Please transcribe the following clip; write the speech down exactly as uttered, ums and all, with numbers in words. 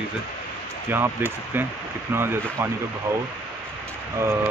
है। यहाँ आप देख सकते हैं कितना ज़्यादा पानी का बहाव।